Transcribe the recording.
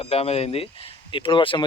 Damage అయింది. ఇప్పుడు వర్షం.